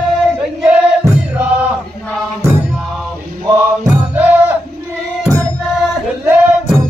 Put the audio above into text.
Tingwang ane.